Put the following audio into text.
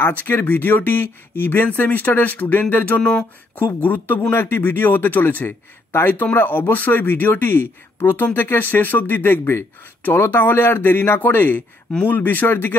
আজকের ভিডিওটি ইভেন সেমিস্টারের স্টুডেন্টদের জন্য খুব গুরুত্বপূর্ণ একটি ভিডিও হতে চলেছে, তাই তোমরা অবশ্যই ভিডিওটি প্রথম থেকে শেষ অবধি দেখবে। চলো তাহলে আর দেরি না করে মূল বিষয়ের দিকে।